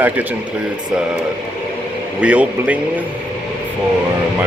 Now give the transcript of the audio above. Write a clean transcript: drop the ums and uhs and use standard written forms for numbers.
Package includes wheel bling for my